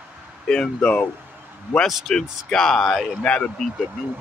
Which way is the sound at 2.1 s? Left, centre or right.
Centre.